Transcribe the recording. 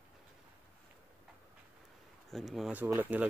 Yan yung mga sulat nila.